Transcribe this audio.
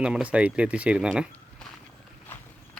നമ്മുടെ സൈറ്റിൽ എത്തിച്ചേരുന്നതാണ്.